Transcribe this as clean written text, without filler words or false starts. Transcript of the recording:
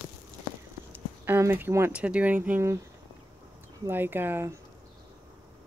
If you want to do anything like